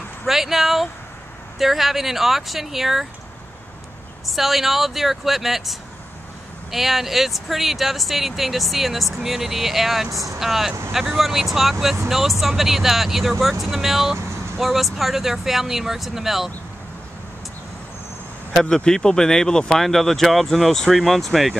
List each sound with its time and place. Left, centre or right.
0.3 s speech: centre
4.3 s speech: centre
18.5 s speech: centre